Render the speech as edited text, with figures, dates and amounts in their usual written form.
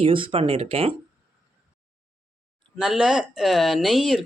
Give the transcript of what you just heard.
Use பண்ணியிருக்கேன். நல்ல நெய்.